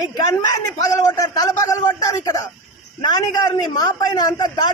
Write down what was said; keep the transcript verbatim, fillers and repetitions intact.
Gun man ని పగలగొట్టారు, తల పగలగొట్టారు. ఇక్కడ నాని గారిని మా పైన అంత దాడి.